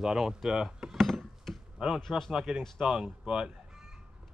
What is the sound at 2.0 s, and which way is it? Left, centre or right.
Speech, centre.